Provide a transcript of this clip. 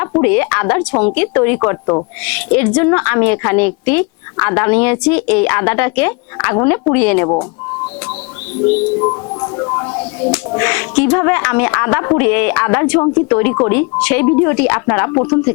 পুড়িয়ে আদার ঝঙ্কি তৈরি করত। এর জন্য আমি এখানে একটি আদা নিয়েছি। এই আদাটাকে আগুনে পুড়িয়ে নেব। কিভাবে আমি আদা পুড়িয়ে এই আদার ঝঙ্কি তৈরি করি সেই ভিডিওটি আপনারা প্রথম থেকে।